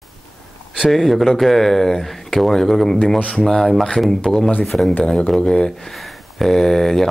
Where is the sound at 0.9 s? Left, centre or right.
Centre.